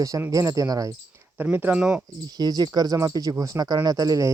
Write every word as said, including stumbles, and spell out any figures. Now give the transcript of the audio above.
घेण्यात येणार आहे. तर मित्रांनो, हे जे कर्जमाफीची घोषणा करण्यात आलेली आहे.